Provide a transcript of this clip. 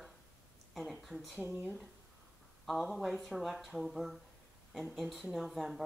And it continued all the way through October and into November.